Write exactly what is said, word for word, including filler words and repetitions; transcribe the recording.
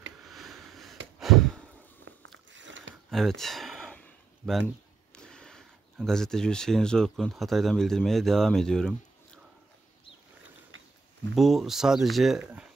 Evet, ben gazeteci Hüseyin Zorkun Hatay'dan bildirmeye devam ediyorum. Bu sadece